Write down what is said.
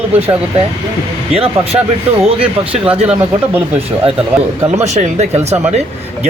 ಬಲು ಆಗುತ್ತೆ. ಏನೋ ಪಕ್ಷ ಬಿಟ್ಟು ಹೋಗಿ ಪಕ್ಷಕ್ಕೆ ರಾಜೀನಾಮೆ ಕೊಟ್ಟು ಬಲಿಪಶು ಆಯ್ತಲ್ವ? ಕಲ್ಮಶ ಇಲ್ಲದೆ ಕೆಲಸ ಮಾಡಿ.